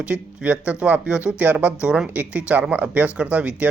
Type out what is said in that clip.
ઉચિત વક્તવ્ય આપ્યું હતું. ત્યારબાદ ધોરણ 1થી 4માં અભ્યાસ કરતા વિદ્યાર્થીઓ.